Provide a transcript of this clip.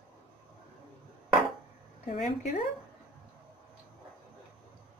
تمام كده.